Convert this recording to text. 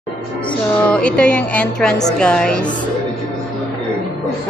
So, ito yung entrance, guys.